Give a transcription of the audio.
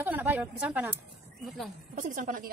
Ito na bay or bisan pa na. But lang. Basin bisan pa na.